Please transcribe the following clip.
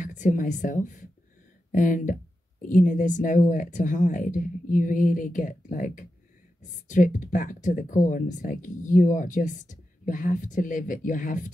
To myself, and there's nowhere to hide. You really get like stripped back to the core, and it's like you have to live it. You have.